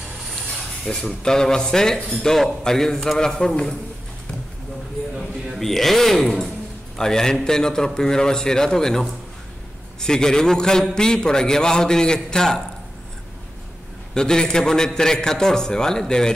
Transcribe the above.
El resultado va a ser 2. ¿Alguien se sabe la fórmula? Bien. Había gente en otros primeros bachilleratos que no. Si queréis buscar el pi, por aquí abajo tiene que estar. No tienes que poner 3,14, ¿vale?